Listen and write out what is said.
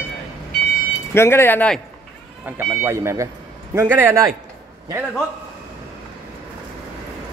Ngưng cái đây anh ơi. Anh cầm anh quay giùm em cái. Ngưng cái đây anh ơi. Nhảy lên Phước.